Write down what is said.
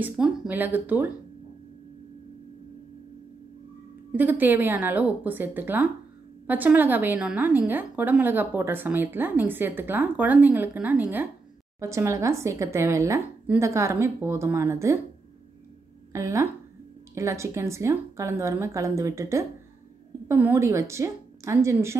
Spoon மிளகுத்தூள். இதுக்கு தேவையான அளவு உப்பு சேர்த்துக்கலாம். பச்சை மிளகாய் வேணும்னா நீங்கள் குடமிளகா போடுற சமயத்தில் நீங்கள் சேர்த்துக்கலாம். குழந்தைங்களுக்குன்னா நீங்கள் பச்சை மிளகாய் சேர்க்க தேவையில்லை, இந்த காரமே போதுமானது. நல்லா எல்லா சிக்கன்ஸ்லேயும் கலந்து வரமே கலந்து விட்டுட்டு இப்போ மூடி வச்சு 5 நிமிஷம்.